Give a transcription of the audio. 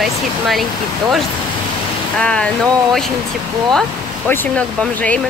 Моросит маленький дождь, но очень тепло, очень много бомжей. Мы